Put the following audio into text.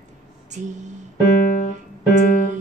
G D.